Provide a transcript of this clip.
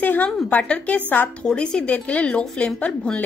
इसे हम बटर के साथ थोड़ी सी देर के लिए लो फ्लेम पर भून लेंगे।